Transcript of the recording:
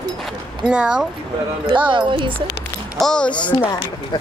No. Is that what he said? Oh, snap.